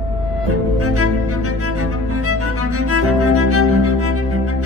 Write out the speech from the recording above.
(no speech)